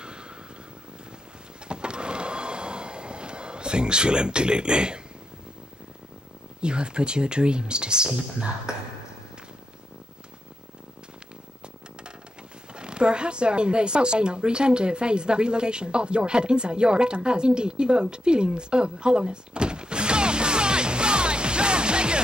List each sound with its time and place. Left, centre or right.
0.0 s vehicle: right
1.7 s a sound: right
6.6 s speech: right
12.7 s speech: right